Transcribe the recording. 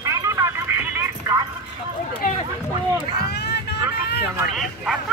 Beni Madhav শীলের।